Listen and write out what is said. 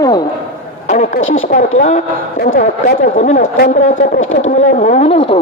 आणि कशिश पार्कला त्यांच्या हक्काचा जमीन हस्तांतरणाचा प्रश्न तुम्हाला मिळवूनच देऊ.